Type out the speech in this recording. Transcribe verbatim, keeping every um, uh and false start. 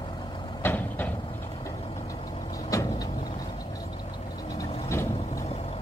(no speech)